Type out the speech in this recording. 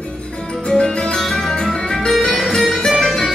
(no speech)